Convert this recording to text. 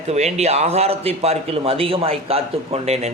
வேண்டிய ஆகாரத்தை பார்க்கிலும் அதிகமாய் காத்து கொண்டேன்.